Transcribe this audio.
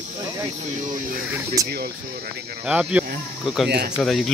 Peace to you. You have been busy also running around. Happy. Go come so that you.